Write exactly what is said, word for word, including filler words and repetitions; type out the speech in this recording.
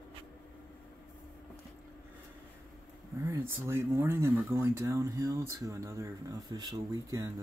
Alright, it's late morning and we're going downhill to another official weekend.